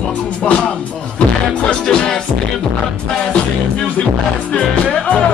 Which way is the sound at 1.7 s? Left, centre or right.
Centre.